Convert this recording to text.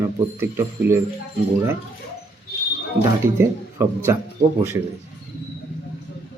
প্রত্যেকটা ফুলের গোড়ায় ডাঁটিতে সব জাতও বসে রয়েছে।